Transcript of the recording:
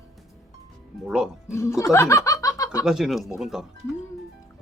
몰라. 그까지는 모른다.